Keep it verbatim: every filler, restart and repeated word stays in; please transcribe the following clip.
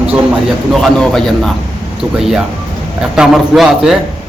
মারিয়া কোনো কানো পাইয়ান না তুকাইয়া। একটা আমার ফুয়া আছে।